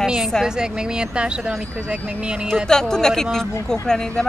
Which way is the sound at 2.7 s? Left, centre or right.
Centre.